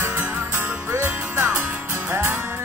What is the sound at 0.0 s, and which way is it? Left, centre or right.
Music, right.